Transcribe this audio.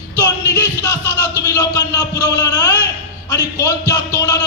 तो निधी सुद्धा साधा तुम्ही लोकांना पुरवला नाही. आणि कोणत्या तोंडानं?